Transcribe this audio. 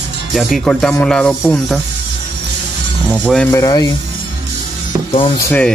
Y aquí cortamos las dos puntas, como pueden ver ahí. Entonces.